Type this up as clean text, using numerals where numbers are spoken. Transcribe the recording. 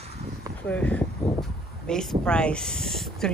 For base price.